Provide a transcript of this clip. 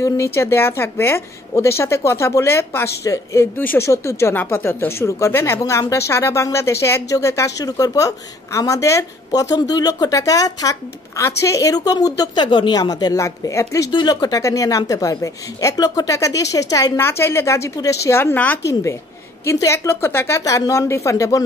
নিচে দেয়া থাকবে, ওদের সাথে কথা বলে 270 জন আপাতত শুরু করবেন এবং আমরা সারা বাংলাদেশে একযোগে কাজ শুরু করব। আমাদের প্রথম 2 লক্ষ টাকা আছে এরকম উদ্যোক্তাগণই আমাদের লাগবে। অ্যাটলিস্ট 2 লক্ষ টাকা নিয়ে নামতে পারবে। 1 লক্ষ টাকা দিয়ে সে না চাইলে গাজীপুরের শেয়ার না কিনবে, কিন্তু 1 লক্ষ টাকা তার নন রিফান্ডেবল।